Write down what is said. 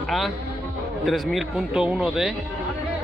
A 3000.1D.